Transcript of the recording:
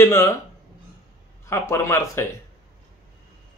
देणं हा परमार्थ आहे.